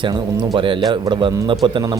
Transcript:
ഒന്നും പറയാനില്ല. ഇവിടെ വന്നപ്പോൾ തന്നെ.